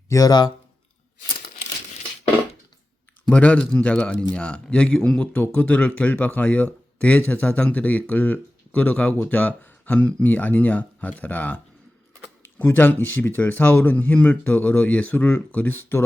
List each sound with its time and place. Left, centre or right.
0.1 s speech: left
3.2 s speech: centre